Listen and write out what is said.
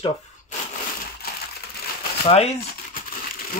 Stuff. Size.